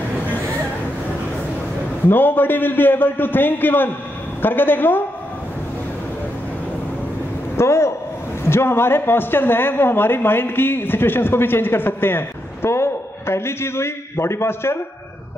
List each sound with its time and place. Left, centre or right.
2.0 s speech: left
7.5 s a man's voice: left